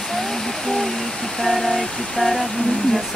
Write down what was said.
कोई की तरह हूँ।